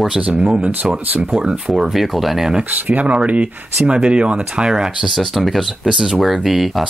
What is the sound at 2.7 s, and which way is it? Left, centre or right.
Speech, right.